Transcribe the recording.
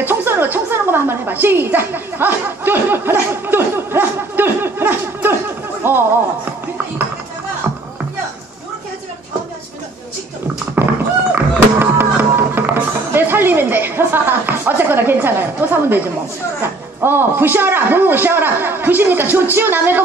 총 쏘는 거, 총 쏘는 거만 한번 해봐. 시작. 하나, 둘, 하나, 둘, 하나, 둘, 하나, 둘. 근데 이거 갖다가 그냥 이렇게 하지 말고 다음에 하시면 직접. 내 살리면 돼. 어쨌거나 괜찮아요. 또 사면 되지 뭐. 자, 부셔라, 부셔라. 부시니까 좋지요, 남의 거.